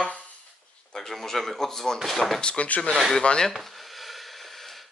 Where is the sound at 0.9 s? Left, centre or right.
Centre.